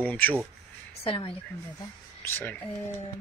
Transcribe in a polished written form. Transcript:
قومتوه. السلام عليكم بابا. السلام.